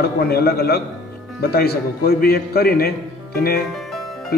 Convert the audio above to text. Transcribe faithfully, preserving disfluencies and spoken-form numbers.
બાળકોને અલગ અલગ બતાવી શકો. કોઈ બી એક કરીને તેને.